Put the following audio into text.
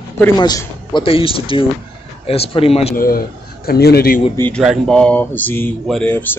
Pretty much what they used to do is pretty much the community would be Dragon Ball Z what ifs.